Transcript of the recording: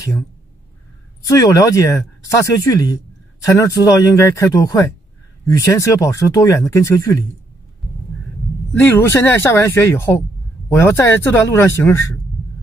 停。只有了解刹车距离，才能知道应该开多快，与前车保持多远的跟车距离。例如，现在下完雪以后，我要在这段路上行驶。